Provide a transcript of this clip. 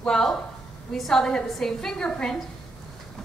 Well, we saw they had the same fingerprint.